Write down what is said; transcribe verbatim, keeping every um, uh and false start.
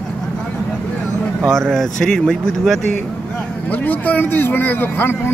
और शरीर मजबूत हुआ थी? मजबूत तो इनतीस बने तो खान पान।